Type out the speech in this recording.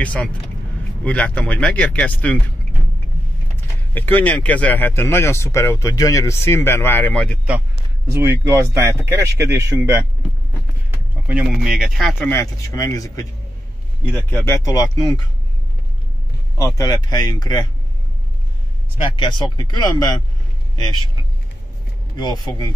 Viszont úgy láttam, hogy megérkeztünk. Egy könnyen kezelhető, nagyon szuper autó, gyönyörű színben várja majd itt az új gazdáját a kereskedésünkbe. Akkor nyomunk még egy hátramenetet, és akkor megnézzük, hogy ide kell betolatnunk a telephelyünkre. Ezt meg kell szokni különben, és jól fogunk.